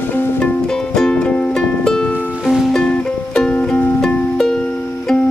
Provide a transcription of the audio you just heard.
(no speech)